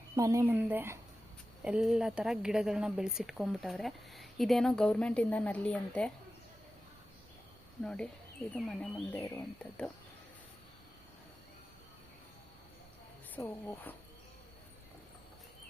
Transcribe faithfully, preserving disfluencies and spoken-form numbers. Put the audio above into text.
ಮನೆ ಮುಂದೆ ಎಲ್ಲ ಥರ ಗಿಡಗಳನ್ನ ಬೆಳೆಸಿಟ್ಕೊಂಡ್ಬಿಟ್ಟವ್ರೆ. ಇದೇನೋ ಗೌರ್ಮೆಂಟಿಂದ ನಲ್ಲಿ ಅಂತೆ ನೋಡಿ. ಇದು ಮನೆ ಮುಂದೆ ಇರುವಂಥದ್ದು. ಸೊ.